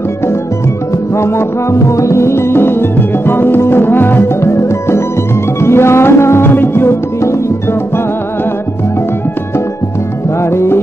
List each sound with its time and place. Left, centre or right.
1.1 s music: left
10.4 s music: left